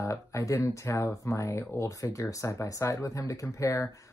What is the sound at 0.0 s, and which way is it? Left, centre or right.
Speech, left.